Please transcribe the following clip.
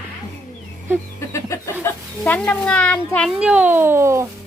ฉันทำงานฉันอยู่